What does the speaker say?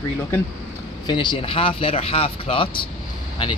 Looking, finished in half leather, half cloth, and it